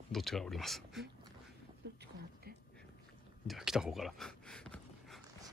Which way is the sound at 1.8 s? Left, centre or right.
Right.